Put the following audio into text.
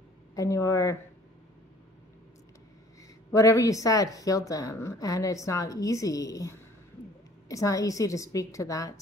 And your whatever you said healed them. And it's not easy. It's not easy to speak to that.